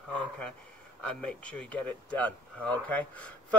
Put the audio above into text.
Okay, and make sure you get it done. Okay.